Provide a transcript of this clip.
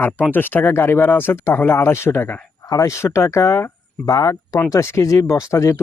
আর 50 টাকা গাড়ি ভাড়া আছে, তাহলে 250 টাকা। 250 টাকা বাঘ 50 কেজির বস্তা যেহেতু।